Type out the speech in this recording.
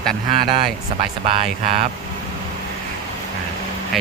ตัน 5 ได้สบายๆครับ ไฮ